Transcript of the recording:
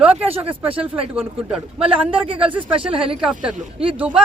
లోకేష్ ఒక special flight కొనుక్కుంటాడు, మళ్ళీ అందరికీ కలిసి స్పెషల్ హెలికాప్టర్లు. ఈ దుబాయ్.